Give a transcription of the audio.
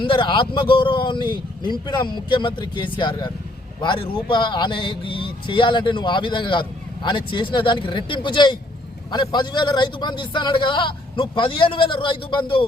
అందరి ఆత్మగౌరవాన్ని నింపిన ముఖ్యమంత్రి కేసీఆర్ గారు. వారి ఆయన చేయాలంటే నువ్వు ఆ విధంగా కాదు, ఆయన చేసిన దానికి రెట్టింపు చేయి. అని 10,000 రైతు బంధు ఇస్తాడు కదా, నువ్వు 15,000 రైతు బంధు.